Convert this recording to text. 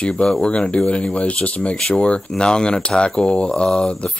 But we're going to do it anyways just to make sure. Now I'm going to tackle the